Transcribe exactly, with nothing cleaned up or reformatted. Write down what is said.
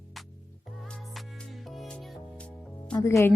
അത് കഴിഞ്ഞ്.